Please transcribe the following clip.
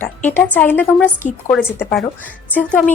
এটা চাইলে তোমরা স্কিপ করে যেতে পারো, যেহেতু আমি।